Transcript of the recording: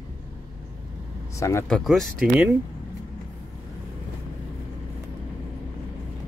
Sangat bagus, dingin.